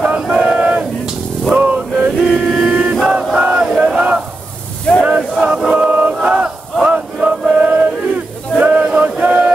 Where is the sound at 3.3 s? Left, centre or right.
Centre.